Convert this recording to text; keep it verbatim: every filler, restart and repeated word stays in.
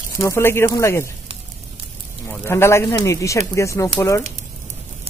স্নোফলে কিরকম লাগে? ঠান্ডা লাগে না? টি শার্ট পুরিয়া স্নোফলের।